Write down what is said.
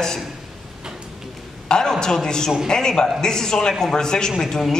I don't tell this to anybody. This is only a conversation between me.